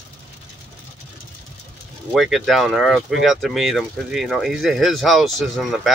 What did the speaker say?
Wicked down to earth. We got to meet him because, you know, his house is in the back.